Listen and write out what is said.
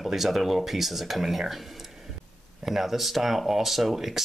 These other little pieces that come in here. And now this style also